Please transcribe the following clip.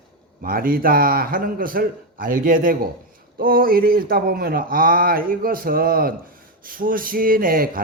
말이다 하는 것을 알게 되고, 또 이리 읽다 보면은 아, 이것은 수신에